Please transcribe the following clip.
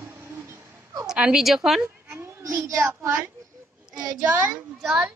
আনবি যখন। আনবি যখন জল। জল।